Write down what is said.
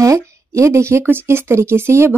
है। ये देखिए कुछ इस तरीके से ये।